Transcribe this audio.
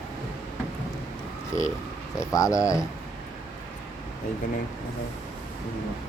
โอเค ใส่ฝาเลย อีกตัวหนึ่งนะครับ